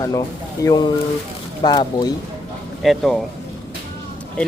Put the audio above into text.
Ano, yung baboy. Eto.